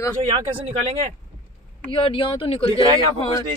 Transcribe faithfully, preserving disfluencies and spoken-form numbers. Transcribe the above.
अच्छा, यहाँ कैसे निकालेंगे? यार यहाँ तो निकल जाएगा। हाँ।